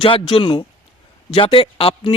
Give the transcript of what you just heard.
বোঝার জন্য, যাতে আপনি।